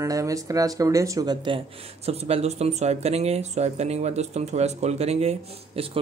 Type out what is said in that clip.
इसका आज का वीडियो शुरू करते हैं। सबसे पहले दोस्तों हम स्वाइप करेंगे। स्वाइप करने के बाद दोस्तों हम थोड़ा स्क्रॉल करेंगे। स्क्रॉल।